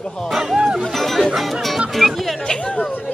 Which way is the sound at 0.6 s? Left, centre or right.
Centre.